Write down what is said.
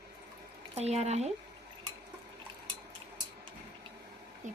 तयार आहे.